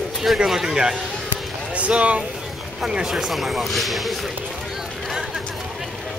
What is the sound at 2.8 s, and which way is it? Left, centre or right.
Speech, centre.